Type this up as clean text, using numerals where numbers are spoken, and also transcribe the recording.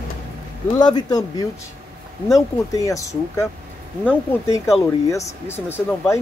Lavitan Beauty não contém açúcar, não contém calorias, isso mesmo, você não vai